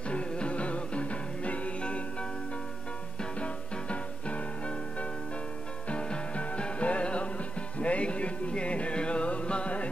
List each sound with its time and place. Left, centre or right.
0.1 s music: left
3.2 s music: left
5.9 s music: left